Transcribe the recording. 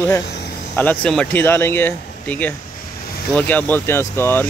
है, अलग से मट्टी डालेंगे, ठीक है। तो वो क्या बोलते हैं उसको, और।